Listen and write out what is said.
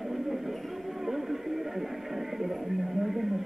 وتشير الأرقام إلى أن هذا.